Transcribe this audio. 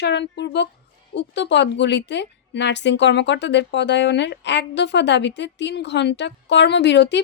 পূর্বক উক্ত পদগুলিতে নার্সিং কর্মকর্তাদের পদায়নের এক দফা দাবিতে 3 ঘণ্টা কর্মবিরতি।